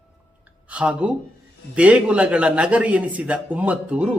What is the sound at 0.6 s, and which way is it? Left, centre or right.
Speech, centre.